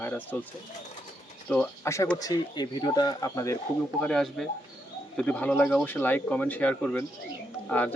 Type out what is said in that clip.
Virus চলছে। তো আশা করছি এই ভিডিওটা আপনাদের খুবই উপকারে আসবে। যদি ভালো লাগে অবশ্যই like, comment, share করবেন। আর